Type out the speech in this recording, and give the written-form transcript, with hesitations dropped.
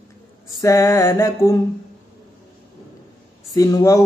সানাকুম, scene wow.